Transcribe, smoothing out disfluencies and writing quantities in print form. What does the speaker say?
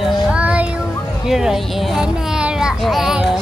Here I am. Here I am.